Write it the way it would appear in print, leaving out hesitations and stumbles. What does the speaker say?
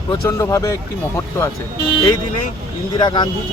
প্রচণ্ডভাবে একটি মহত্ব আছে। এই দিনেই ইন্দিরা গান্ধীজি।